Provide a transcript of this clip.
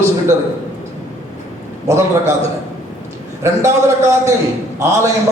கிட்ட இருக்கு முதல் ரக்காத்துல. ரெண்டாவது ரக்காத்தில் ஆல.